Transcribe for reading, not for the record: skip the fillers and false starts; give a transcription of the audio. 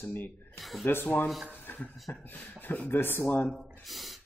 And neat. But this one, this one.